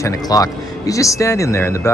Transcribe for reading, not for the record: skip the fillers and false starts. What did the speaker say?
10 o'clock. He's just standing there in the back.